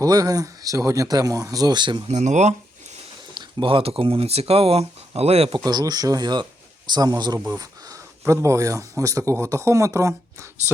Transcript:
Колеги, сьогодні тема зовсім не нова, багато кому не цікаво, але я покажу, що я саме зробив. Придбав я ось такого тахометру.